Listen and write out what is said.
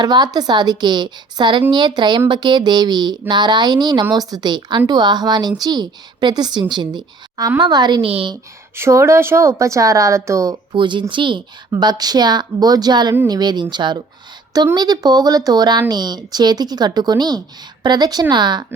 సర్వార్థ సాధికే శరణ్యే త్రయంబకే దేవి నారాయణీ నమోస్తుతే అంటూ ఆహ్వానించి ప్రతిష్ఠించింది. అమ్మవారిని షోడశోపచారాలతో పూజించి భక్ష్య భోజ్యాలను నివేదించారు. 9 పోగుల తోరాన్ని చేతికి కట్టుకొని ప్రదక్షిణ.